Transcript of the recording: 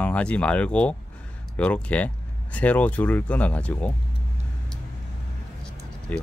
하지 말고 요렇게 세로 줄을 끊어 가지고.